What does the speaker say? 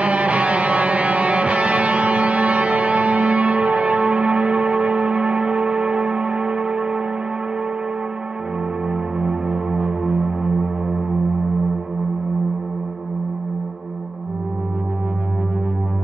(no speech)